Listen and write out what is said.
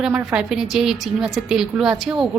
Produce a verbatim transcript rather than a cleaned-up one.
আমার ফ্রাই প্যানে যে চিংড়ি মাছের তেলগুলো আছে ওগুলো।